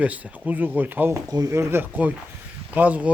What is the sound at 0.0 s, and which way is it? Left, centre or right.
Speech, right.